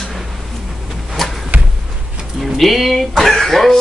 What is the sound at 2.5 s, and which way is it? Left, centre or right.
A man's voice, centre.